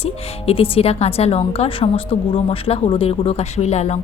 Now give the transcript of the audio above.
এতে চেরা কাঁচা লঙ্কা, সমস্ত গুঁড়ো মশলা, হলুদের গুঁড়ো, কাশ্মীরি লাল লঙ্কা।